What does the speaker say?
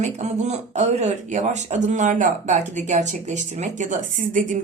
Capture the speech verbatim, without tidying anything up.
Ama bunu ağır ağır yavaş adımlarla belki de gerçekleştirmek ya da siz dediğim